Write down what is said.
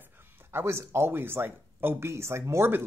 I was always like obese, like morbidly.